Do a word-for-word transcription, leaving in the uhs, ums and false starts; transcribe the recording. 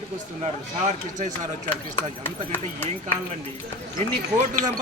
వస్తున్నారు sir, Kishtaiah sir వచ్చారు, కిష్టయ్య. అంతకంటే ఏం కావాలండి? ఎన్ని కోట్లు సంపా.